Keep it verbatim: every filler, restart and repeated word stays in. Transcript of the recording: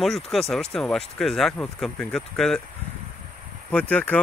Може от тук да се връщаме обаче. Тук изляхме от къмпинга, тук е пътя към